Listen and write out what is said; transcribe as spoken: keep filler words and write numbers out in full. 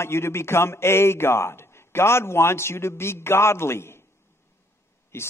You to become a god. God wants you to be godly. He